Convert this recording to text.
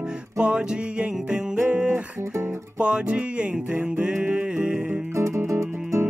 Pode entender, pode entender.